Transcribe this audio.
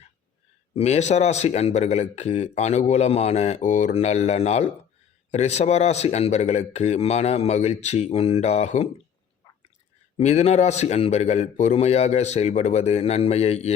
மேசராசி அன்பர்களுக்கு அனுகூலமான ஓர் நல்ல நாள். ரிஷபராசி அன்பர்களுக்கு மன மகிழ்ச்சி உண்டாகும். மிதுனராசி அன்பர்கள் பொறுமையாக செயல்படுவது நன்மையை.